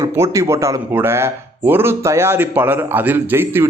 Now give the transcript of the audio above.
போட்டி போட்டாலும் கூட ஒரு தயாரிப்பாளர் அதில் ஜெயித்து.